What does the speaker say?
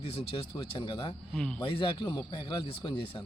తీసుకుని చేస్తూ వచ్చాను కదా. వైజాగ్లో 30 ఎకరాలు తీసుకొని చేశాను.